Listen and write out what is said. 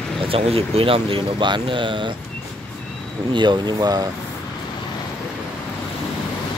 Ở trong cái dịp cuối năm thì nó bán cũng nhiều, nhưng mà.